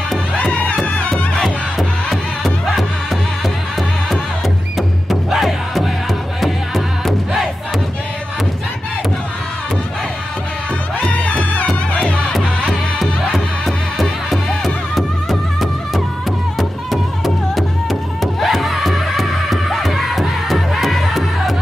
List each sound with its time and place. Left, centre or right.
0.4 s music: centre
1.1 s music: centre
5.3 s music: centre
11.5 s music: left
12.3 s music: centre